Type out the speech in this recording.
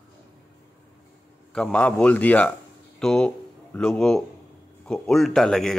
का माँ बोल दिया तो लोगों को उल्टा लगेगा।